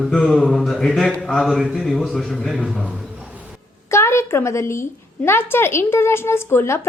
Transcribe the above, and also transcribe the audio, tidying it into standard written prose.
ದೊಡ್ಡ ಒಂದು ಹೆಡೇಕ್ ಆಗೋ ರೀತಿ ನೀವು social media use ಮಾಡಬೇಕು. ಕಾರ್ಯಕ್ರಮದಲ್ಲಿ ನಾಚರ್ ಇಂಟರ್ನ್ಯಾಷನಲ್ ಸ್ಕೂಲ್ನ.